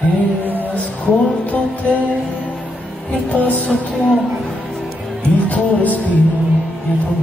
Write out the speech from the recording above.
E ascolto te, il passo tuo, il tuo respiro dietro.